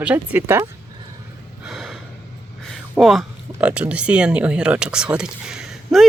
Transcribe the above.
Вже цвіте. О, бачу, досіяний огірочок сходить. Ну і